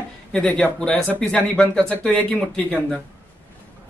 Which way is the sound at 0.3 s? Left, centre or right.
Centre.